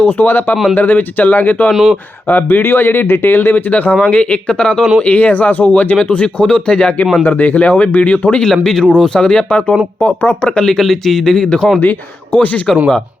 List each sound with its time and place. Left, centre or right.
0.0 s speech: left
1.7 s speech: centre
2.2 s speech: left
3.7 s speech: left
7.3 s speech: left
8.6 s speech: centre
11.8 s speech: left